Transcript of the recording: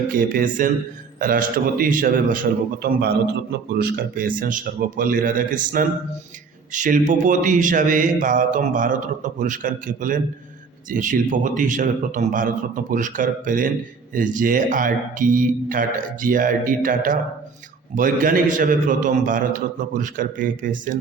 কে পেয়েছেন? রাষ্ট্রপতি হিসাবে সর্বপ্রথম ভারতরত্ন পুরস্কার পেয়েছেন সর্বপল্লী রাধাকৃষ্ণন। শিল্পপতি হিসাবে প্রথম ভারতরত্ন পুরস্কার কে পেলেন? শিল্পপতি হিসাবে প্রথম ভারতরত্ন পুরস্কার পেলেন JRD Tata. বৈজ্ঞানিক হিসাবে প্রথম ভারতরত্ন পুরস্কার পেয়েছেন।